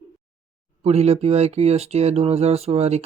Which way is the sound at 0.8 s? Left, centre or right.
Right.